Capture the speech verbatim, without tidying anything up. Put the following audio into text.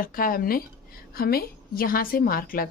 रखा है हमने, हमें यहाँ से मार्क लगा।